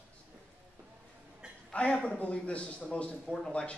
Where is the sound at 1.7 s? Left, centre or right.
Centre.